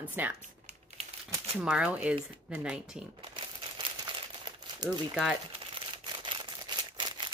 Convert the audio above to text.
Snaps. Tomorrow is the 19th. Ooh, we got